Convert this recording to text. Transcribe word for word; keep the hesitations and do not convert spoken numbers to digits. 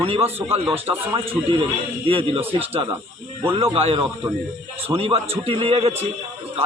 শনিবার সকাল দশটার সময় ছুটি রেখে দিয়ে দিল সিস্টাররা, বললো গায়ে রক্ত নেই। শনিবার ছুটি নিয়ে গেছি।